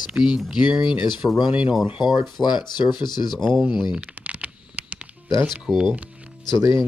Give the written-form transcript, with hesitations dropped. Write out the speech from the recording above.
Speed gearing is for running on hard, flat surfaces only. That's cool. So they